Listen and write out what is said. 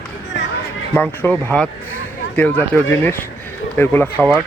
মাংস, ভাত, তেল জাতীয় জিনিস এগুলো খাওয়ার।